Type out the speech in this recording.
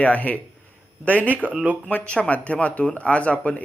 आहे. दैनिक लोकमतच्या माध्यमातून आज आपण.